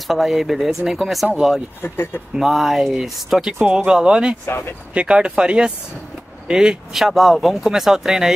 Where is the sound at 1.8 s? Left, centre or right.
Left.